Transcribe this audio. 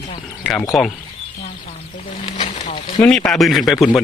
ขามคลอง ย่างตามไปเบิ่งเขาไป มันมีปลาบืนขึ้นไปผุ่นบน